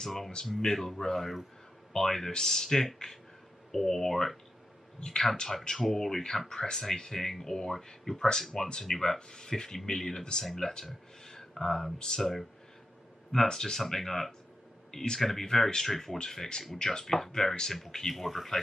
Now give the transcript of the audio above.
Along this middle row either stick, or you can't type at all, or you can't press anything, or you'll press it once and you've got 50 million of the same letter. So that's just something that is going to be very straightforward to fix. It will just be a very simple keyboard replacement.